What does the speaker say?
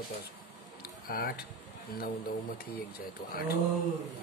પાછું 8 9, 9માંથી 1 જાય તો 8.